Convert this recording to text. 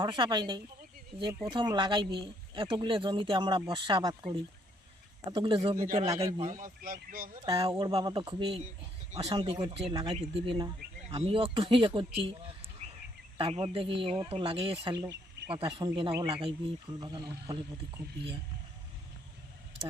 ভরসা পাই নাই যে প্রথম লাগাইবি, এতগুলো জমিতে আমরা বর্ষা আবাদ করি, এতগুলো জমিতে লাগাইবি। তা ওর বাবা তো খুবই অশান্তি করছে, লাগাইতে দিবে না। আমিও একটু ইয়ে করছি। তারপর দেখি ও তো লাগিয়ে ছাড়লো, কথা শুনবে না, ও লাগাইবি ফুল বাগান, ওর ফলের প্রতি খুব ইয়ে। তা।